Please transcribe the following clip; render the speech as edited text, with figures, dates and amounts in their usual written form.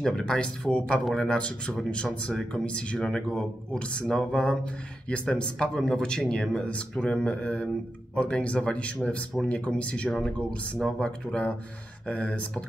Dzień dobry Państwu, Paweł Lenarczyk, przewodniczący Komisji Zielonego Ursynowa. Jestem z Pawłem Nowocieniem, z którym organizowaliśmy wspólnie Komisję Zielonego Ursynowa, która spotkała